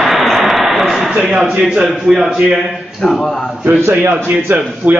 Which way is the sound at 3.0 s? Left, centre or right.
Centre.